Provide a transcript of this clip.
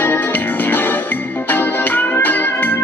(no speech)